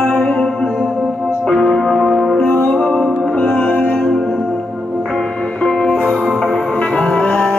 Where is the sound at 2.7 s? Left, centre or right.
Centre.